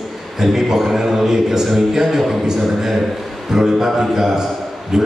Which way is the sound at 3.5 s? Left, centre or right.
Centre.